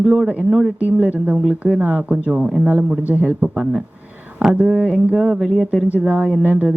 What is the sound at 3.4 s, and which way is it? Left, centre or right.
Speech, centre.